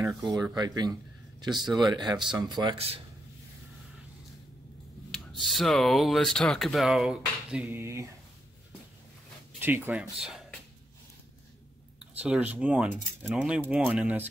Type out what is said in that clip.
Intercooler piping, just to let it have some flex. So let's talk about the T-clamps. So there's one, and only one in this